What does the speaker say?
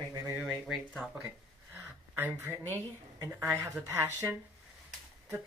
Wait, wait, wait, wait, wait, stop. Okay. I'm Brittany, and I have the passion. The